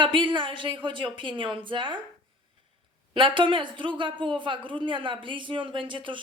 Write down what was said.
Stabilna, jeżeli chodzi o pieniądze. Natomiast druga połowa grudnia na bliźniąt będzie troszeczkę.